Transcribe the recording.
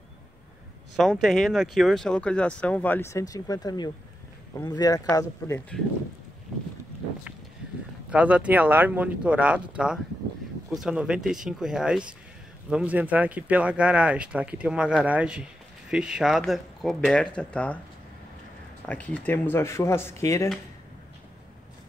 Só um terreno aqui hoje, essa localização vale 150 mil. Vamos ver a casa por dentro. A casa tem alarme monitorado, tá? Custa R$ 95. Vamos entrar aqui pela garagem, tá? Aqui tem uma garagem fechada, coberta, tá? Aqui temos a churrasqueira.